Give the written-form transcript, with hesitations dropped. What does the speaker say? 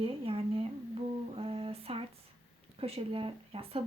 Yani bu sert köşeler, ya.